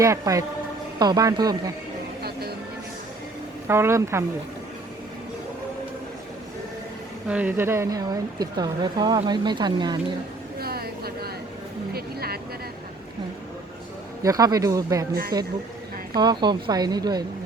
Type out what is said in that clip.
แยกไปต่อบ้านเพิ่มค่ะ ต่อเติมใช่ไหมคะ เขาเริ่มทำอยู่เออเดี๋ยวจะได้เนี่ยเอาไว้ติดต่อเลยเพราะว่าไม่ทันงานนี่แล้ว ได้ค่ะได้เรียนที่ร้านก็ได้ค่ะ เดี๋ยวเข้าไปดูแบบใน Facebook ได้ เพราะว่าโคมไฟนี่ด้วย